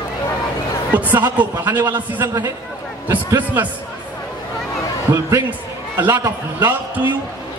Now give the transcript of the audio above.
उत्साह को बढ़ाने वाला सीजन रहे। This Christmas will bring a lot of love to you.